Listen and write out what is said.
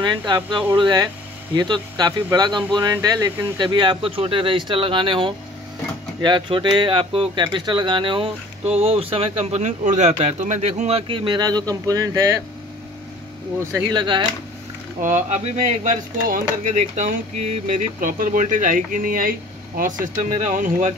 आपका उड़ जाए। ये तो काफ़ी बड़ा कंपोनेंट है, लेकिन कभी आपको छोटे रजिस्टर लगाने हो या छोटे आपको कैपेसिटर लगाने हो तो वो उस समय कंपोनेंट उड़ जाता है। तो मैं देखूंगा कि मेरा जो कंपोनेंट है वो सही लगा है। और अभी मैं एक बार इसको ऑन करके देखता हूँ कि मेरी प्रॉपर वोल्टेज आई कि नहीं आई और सिस्टम मेरा ऑन हुआ।